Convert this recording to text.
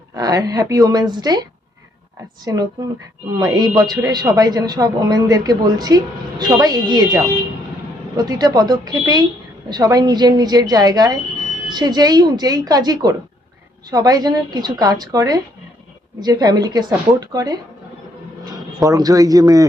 আর happy women's day আসছে নতুন এই বছরে। সবাই যেন, সব ওমেনদেরকে বলছি, সবাই এগিয়ে যাও প্রতিটা পদক্ষেপেই। সবাই নিজের নিজের জায়গায়, সে যেই যেই কাজই করুক, সবাই যেন কিছু কাজ করে, নিজের ফ্যামিলিকে সাপোর্ট করে। বরঞ্চ এই যে মেয়ে।